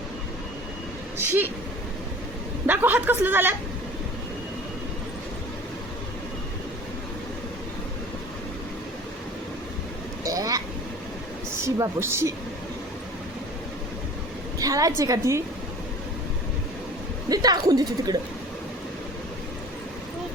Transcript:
शी, दाखव हात कसलं झाल्यात. शी बाबू शी. खेळायची का ती? नाही, टाकून देते तिकडं.